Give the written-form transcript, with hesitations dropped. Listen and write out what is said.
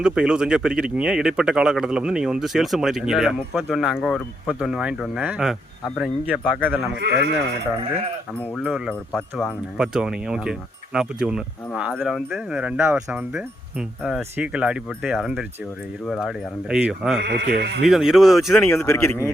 வந்து இப்போ 75 பெருக்கிருக்கீங்க. இடைப்பட்ட காலகட்டத்தில் வந்து நீங்கள் வந்து சேல்ஸும் பண்ணிருக்கீங்க இல்லையா? 31 அங்கே ஒரு 31 வாங்கிட்டு வந்தேன். அப்புறம் இங்கே பக்கத்தில் நமக்கு தெரிஞ்சவங்ககிட்ட வந்து நம்ம உள்ளூரில் ஒரு 10 வாங்கினேன். 10 வாங்கினீங்க. ஓகே. 41. ஆமாம். அதில் வந்து ரெண்டாவது வருஷம் வந்து சீக்கில் அடிபட்டு இறந்துருச்சு. ஒரு 20 ஆடு இறந்துருச்சு. ஐயோ. ஓகே. மீதி அந்த 20 வச்சு தான் நீங்கள் வந்து பெருக்கிருக்கீங்க.